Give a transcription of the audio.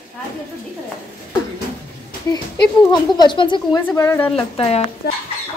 हमको बचपन से कुएं से बड़ा डर लगता है यार।